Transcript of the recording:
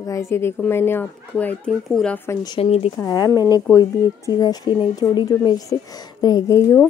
Guys ये देखो, मैंने आपको I think पूरा फंक्शन ही दिखाया है, मैंने कोई भी एक चीज़ ऐसी नहीं छोड़ी जो मेरे से रह गई हो।